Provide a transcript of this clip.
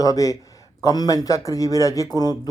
হবে। গভর্নমেন্ট চাকরিজীবীরা যে কোনো।